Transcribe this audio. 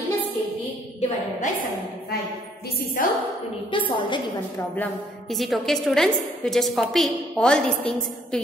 Minus 80 divided by 75. This is how you need to solve the given problem. Is it okay, students? You just copy all these things to